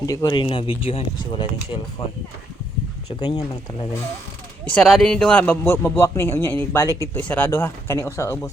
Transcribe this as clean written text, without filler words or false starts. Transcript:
Hindi ko rin na videohan kasi wala ding cellphone. So ganyan lang talaga yun. Isarado ni nga mabuwak ni unya inibalik dito isarado ha kani usa ubos.